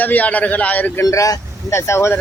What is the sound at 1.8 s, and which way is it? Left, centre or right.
Speech, left.